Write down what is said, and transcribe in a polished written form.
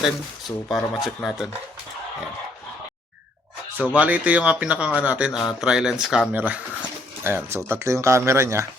So para ma-check natin. Ayan. So bali ito yung pinakang natin, tri-lens camera. Ayan, so tatlo yung camera niya.